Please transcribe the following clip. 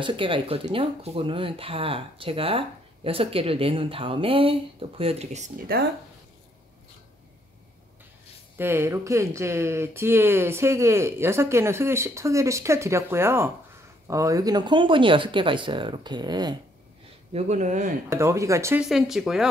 6개가 있거든요. 그거는 다 제가 6개를 내놓은 다음에 또 보여드리겠습니다. 네, 이렇게 이제 뒤에 3개, 6개는 소개를 시켜드렸고요. 여기는 콩분이 6개가 있어요. 이렇게. 요거는 너비가 7cm고요.